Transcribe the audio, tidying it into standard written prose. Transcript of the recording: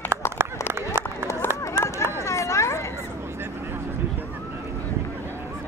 Well done, Tyler.